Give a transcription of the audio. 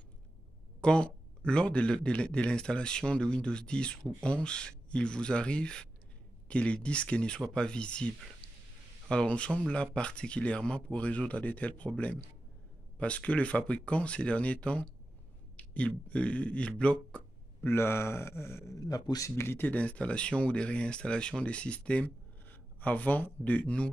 Quand, lors de l'installation de Windows 10 ou 11, il vous arrive que les disques ne soient pas visibles. Alors nous sommes là particulièrement pour résoudre de tels problèmes. Parce que le fabricant, ces derniers temps, il bloque la possibilité d'installation ou de réinstallation des systèmes avant de nous.